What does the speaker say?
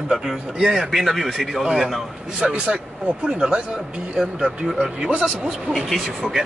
Yeah, BMW, Mercedes all do that now. It's like, oh, put in the lights, BMW, LG. What's that supposed to be? In case you forget.